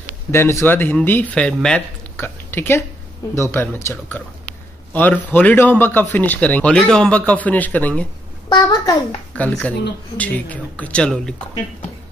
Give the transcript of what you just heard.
Then उसके बाद हिंदी, फिर मैथ कल, ठीक है? दोपहर में चलो करो। और हॉलीडे होमवर्क कब फिनिश करेंगे? हॉलीडे होमवर्क कब फिनिश करेंगे? बाबा कल। कल करेंगे, ठीक है, ओके। चलो लिखो।